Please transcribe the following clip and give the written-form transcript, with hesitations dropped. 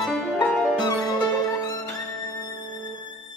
(no speech)